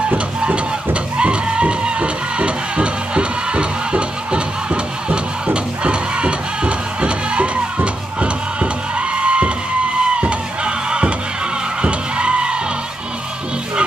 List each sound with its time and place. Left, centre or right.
1.1 s music: right
10.2 s a sound: right
11.8 s music: right